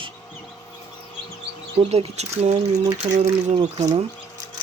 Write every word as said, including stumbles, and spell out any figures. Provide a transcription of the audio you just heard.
Buradaki çıkmayan yumurtalarımıza bakalım.